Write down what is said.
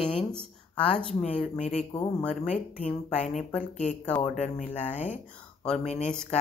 Friends, आज मेरे को mermaid theme pineapple cake का ऑर्डर मिला है और मैंने।